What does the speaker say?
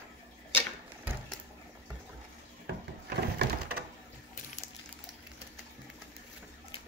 (no speech)